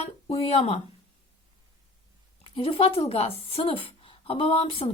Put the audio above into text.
Uyuyamam. Rıfat Ilgaz, sınıf. Hababam sınıfı.